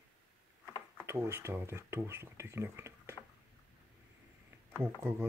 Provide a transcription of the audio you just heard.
トースターでトーストができなくなった。他が。